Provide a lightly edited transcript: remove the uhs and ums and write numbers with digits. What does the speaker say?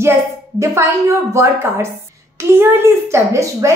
Yes, define your work hours. Clearly establish when